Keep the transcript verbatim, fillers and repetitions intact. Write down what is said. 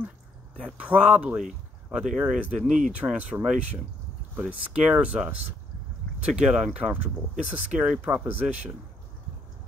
That probably are the areas that need transformation, but it scares us to get uncomfortable. It's a scary proposition.